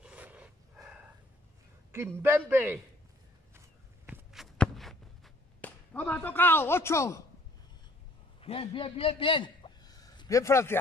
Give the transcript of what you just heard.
Kimpembe. ¡Toma, ha tocado! 8. Bien, bien, bien, bien. Bien, Francia.